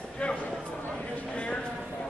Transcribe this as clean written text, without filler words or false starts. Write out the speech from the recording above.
Joe, get your chair.